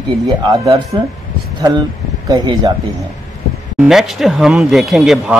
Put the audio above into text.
के लिए आदर्श स्थल कहे जाते हैं। नेक्स्ट हम देखेंगे।